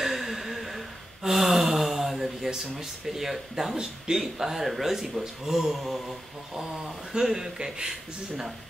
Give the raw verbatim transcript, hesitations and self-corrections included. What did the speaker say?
Oh, I love you guys so much. This video, that was deep. I had a rosy voice. Oh, oh, oh. Okay, this is enough.